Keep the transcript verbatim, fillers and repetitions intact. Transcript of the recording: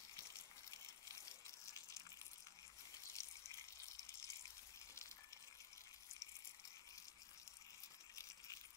(no speech)